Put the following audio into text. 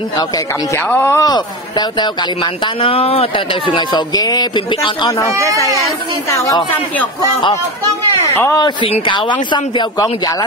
OK，感謝哦，兜兜Kalimantan哦，兜兜Sungai Soge，平平安安哦。 Singkawang 三條江。 哦，Singkawang 三條江，jalan。